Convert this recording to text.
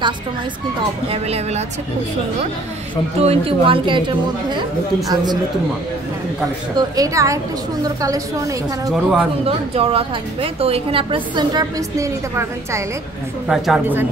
Customise কিন্তু available আছে, খুব সুন্দর 21 ক্যারেটের মধ্যে। নতুন শোরুমের নতুন মাল, নতুন কালেকশন। তো এটা আরেকটা সুন্দর কালেকশন, এখানে খুব সুন্দর জড়োয়া থাকবে। তো এখানে আপনারা সেন্টার পিস নিয়ে নিতে পারবেন চাইলে, প্রায় 4 ভরি।